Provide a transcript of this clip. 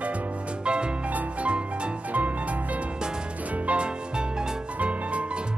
(no speech)